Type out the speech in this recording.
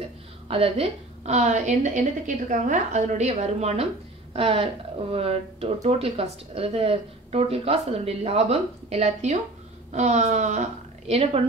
அதாவது என்னத்தை கேட்டிருக்காங்க? அதனுடைய வருமானம், டோட்டல் காஸ்ட், அதாவது டோட்டல் காஸ்ட், அதனுடைய லாபம் எல்லாத்தையும் என்ன பண்ணணும்?